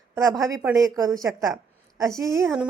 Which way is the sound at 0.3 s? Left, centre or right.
Centre.